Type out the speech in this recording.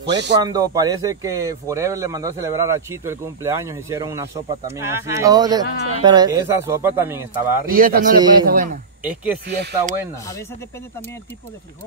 Fue cuando parece que Forever le mandó a celebrar a Chito el cumpleaños, hicieron una sopa también así. Oh, pero esa sopa también estaba rica. Y esta no le parece buena. Es que sí está buena. A veces depende también el tipo de frijol.